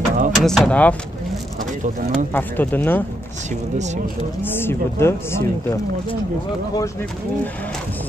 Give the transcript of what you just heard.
907 79 32 32 32.